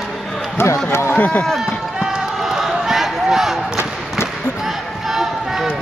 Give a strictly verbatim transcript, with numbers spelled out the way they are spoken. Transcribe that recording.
Yeah, come on.